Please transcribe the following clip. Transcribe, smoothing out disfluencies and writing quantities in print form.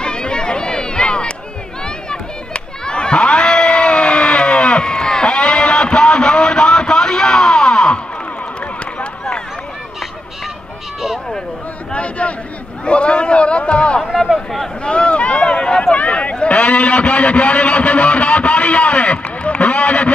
ہائے، اے علاقہ زوردار تاڑیاں۔ اے علاقہ جٹیانے واسطے زوردار تاڑی یار۔ واہ۔